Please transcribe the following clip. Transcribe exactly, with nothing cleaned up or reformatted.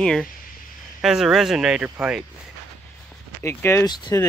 Here has a resonator pipe. It goes to the